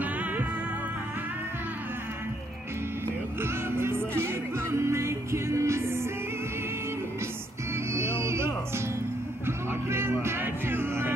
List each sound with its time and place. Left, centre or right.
0.0 s music: right
3.3 s music: right
7.7 s music: right
9.7 s music: right